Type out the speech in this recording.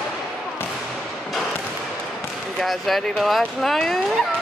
You guys ready to watch Naya?